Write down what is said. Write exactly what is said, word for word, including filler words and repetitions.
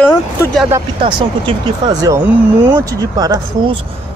Tanto de adaptação que eu tive que fazer, ó, um monte de parafuso.